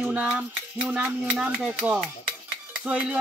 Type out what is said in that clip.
ຫິວນ້ຳ ຫິວນ້ຳ ຫິວນ້ຳແທ້ກໍຊ່ວຍເຫຼື